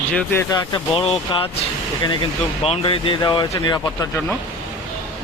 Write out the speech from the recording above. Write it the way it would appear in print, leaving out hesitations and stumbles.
যেহেতু এটা একটা বড় কাজ, এখানে কিন্তু বাউন্ডারি দিয়ে দেওয়া হয়েছে নিরাপত্তার জন্য।